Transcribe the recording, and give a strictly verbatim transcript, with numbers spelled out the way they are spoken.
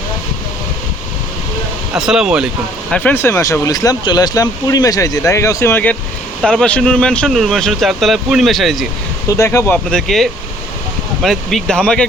আসসালামু আলাইকুম। Hi friends, আমি আশরাফুল ইসলাম, চলে আসলাম পূর্ণিমা শাড়িজে, ঢাকা গাউসিয়া মার্কেট, তার পাশে নূর ম্যানশন, নূর ম্যানশন চারতলায় পূর্ণিমা শাড়িজি। তো দেখাবো আপনাদেরকে মানে বিগ ধামাকা।